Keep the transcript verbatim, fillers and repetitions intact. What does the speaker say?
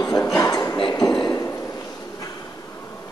Fatica mette.